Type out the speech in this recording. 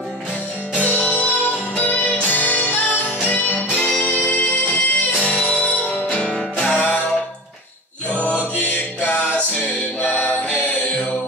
그 앞을 지나갈게요. 여기까지만 해요.